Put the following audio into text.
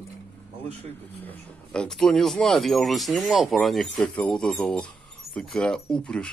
Малыши тут хорошо. Кто не знает, я уже снимал про них как-то вот это вот такая упряжь.